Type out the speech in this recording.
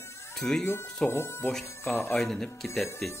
تۈۋى يوق سوغۇق بوشلۇققا ئايلىنىپ كېتەتتى.